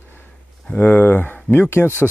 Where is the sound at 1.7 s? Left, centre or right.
Left.